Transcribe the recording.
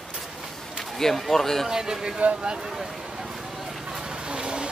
Gempor gitu.